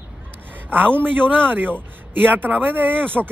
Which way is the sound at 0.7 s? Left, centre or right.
Right.